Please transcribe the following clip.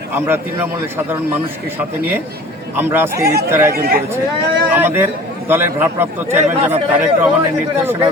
আমরা তৃণমূলের সাধারণ মানুষকে সাথে নিয়ে আমরা আজকে ইফতার আয়োজন করেছি। আমাদের দলের ভারপ্রাপ্ত চেয়ারম্যান জনাব তারেক রহমানের নির্দেশনা।